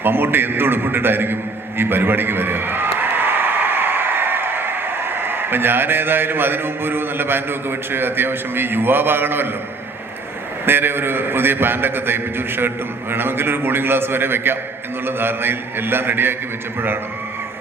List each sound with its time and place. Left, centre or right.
0.0 s a man's voice: right
1.8 s a sound: right
5.2 s a man's voice: right
10.7 s a man's voice: right